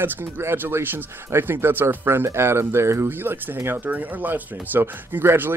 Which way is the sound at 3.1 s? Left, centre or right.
Right.